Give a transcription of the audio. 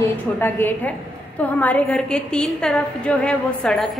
ये छोटा गेट है। तो हमारे घर के तीन तरफ जो है वो सड़क है।